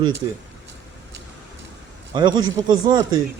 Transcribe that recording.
А я хочу показати.